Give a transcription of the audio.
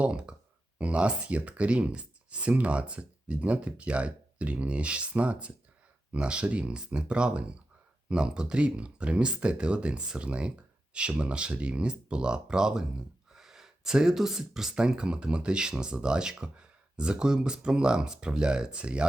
Головоломка. У нас є така рівність: 17 відняти 5 дорівнює 16. Наша рівність неправильна. Нам потрібно перемістити один сірник, щоб наша рівність була правильною. Це є досить простенька математична задачка, з якою без проблем справляються як